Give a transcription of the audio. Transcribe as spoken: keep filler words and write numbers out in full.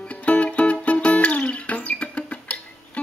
(no speech)